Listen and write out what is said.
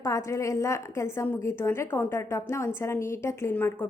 ಪಾತ್ರೆ ಎಲ್ಲ ಕೆಲಸ ಮುಗೀತು ಅಂದರೆ ಕೌಂಟರ್ ಟಾಪ್ನ ಒಂದ್ಸಲ ನೀಟಾಗಿ ಕ್ಲೀನ್ ಮಾಡ್ಕೊ.